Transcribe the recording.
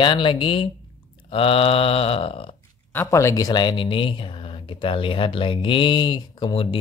Lagi apa lagi selain ini? Nah, kita lihat lagi. Kemudian.